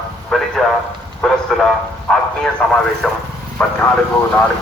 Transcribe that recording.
బలిజ కులస్తుల ఆత్మీయ సమావేశం 14/4.